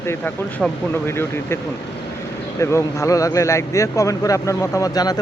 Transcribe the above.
থাকুন, সম্পূর্ণ ভিডিওটি দেখুন এবং ভালো লাগলে লাইক দিয়ে কমেন্ট করে আপনার মতামত জানাতে।